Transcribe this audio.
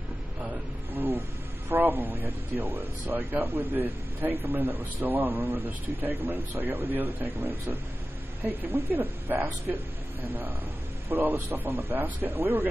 A little problem we had to deal with. So I got with the tankerman that was still on. Remember, there's two tankermen? So I got with the other tankerman and said, hey, can we get a basket and put all this stuff on the basket? And we were going